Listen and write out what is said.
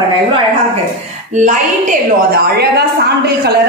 எவ்வளவு அழகா இருக்கு. லைட் எல்லோ, அது அழகா சாண்டில் கலர்.